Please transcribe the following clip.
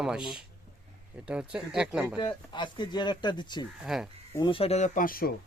মাস। এটা হচ্ছে এক নাম্বার। এটা আজকে যে রেটটা দিচ্ছি, 59,500।